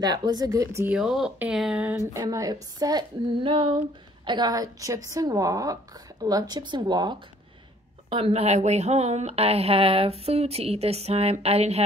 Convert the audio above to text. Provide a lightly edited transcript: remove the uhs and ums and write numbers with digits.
That was a good deal. And am I upset? No. I got chips and guac. I love chips and guac. On my way home, I have food to eat this time. I didn't have